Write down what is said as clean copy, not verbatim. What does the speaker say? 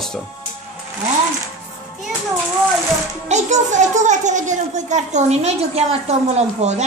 Eh? Io non voglio più. E tu vai a vedere un po' i cartoni, noi giochiamo a tombola un po', dai.